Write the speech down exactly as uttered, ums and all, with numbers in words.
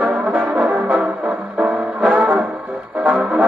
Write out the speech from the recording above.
(no speech)